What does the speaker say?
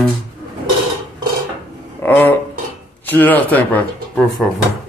Ó, tira a tampa, por favor.